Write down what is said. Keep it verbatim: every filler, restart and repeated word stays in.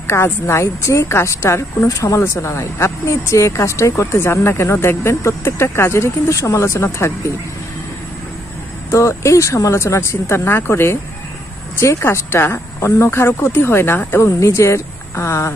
কাজ নাই যে কাজটার কোনো সমালোচনা নাই। আপনি যে কাজটাই করতে যান না কেন, দেখবেন প্রত্যেকটা কাজেরই কিন্তু সমালোচনা থাকবেই। তো এই সমালোচনার চিন্তা না করে যে কাজটা অন্য কারো ক্ষতি হয় না এবং নিজের।